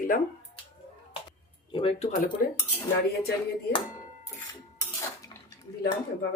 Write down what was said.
দিলাম। এবার একটু ভালো করে নাড়িয়ে চাড়িয়ে দিয়ে দিলাম। এভাবে।